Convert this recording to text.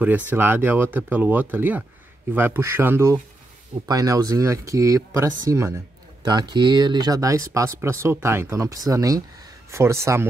Por esse lado e a outra pelo outro ali, ó. E vai puxando o painelzinho aqui para cima, né? Então aqui ele já dá espaço para soltar, então não precisa nem forçar muito.